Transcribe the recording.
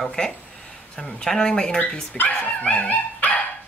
Okay? So I'm channeling my inner peace because of my...